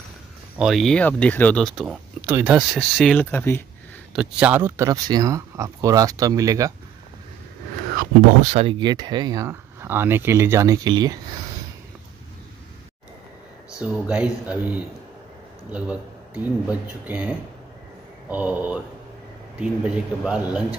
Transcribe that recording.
और ये आप देख रहे हो दोस्तों, तो इधर से सेल का भी, तो चारों तरफ से यहाँ आपको रास्ता मिलेगा। बहुत सारे गेट है यहाँ आने के लिए, जाने के लिए। सो गाइस, अभी लगभग 3 बज चुके हैं और 3 बजे के बाद लंच।